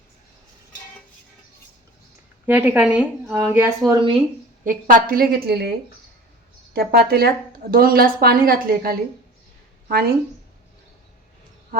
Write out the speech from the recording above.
या ठिकाणी गॅसवर मी एक पातेले घेतलेले आहे. त्या पातेल्यात 2 ग्लास पाणी घातले खाली आणि.